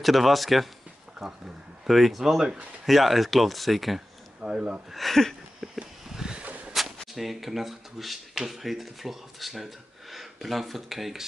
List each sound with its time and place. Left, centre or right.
0.0 s speech: centre
1.9 s speech: centre
4.4 s speech: right
4.9 s speech: centre
5.6 s a sound: centre
6.4 s a sound: right
7.2 s speech: centre